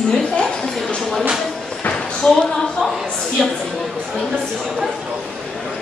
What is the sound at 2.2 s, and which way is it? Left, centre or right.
Speech, left.